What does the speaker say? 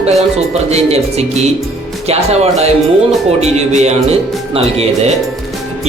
Bagan super giant എഫ്സിക്ക് cash അവാർഡായി 3 കോടി രൂപയാണ് നൽകിയത്.